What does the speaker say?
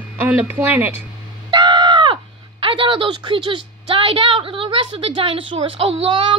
On the planet. Ah! I thought all those creatures died out with the rest of the dinosaurs a long